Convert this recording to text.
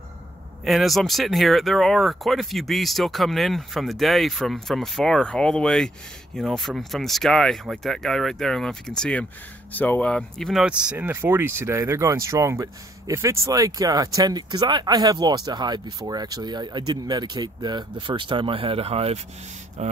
And as I'm sitting here, there are quite a few bees still coming in from the day, from afar, all the way, you know, from the sky, like that guy right there. I don't know if you can see him. So even though it's in the 40s today, they're going strong. But if it's like 10, because I have lost a hive before, actually. I didn't medicate the first time I had a hive.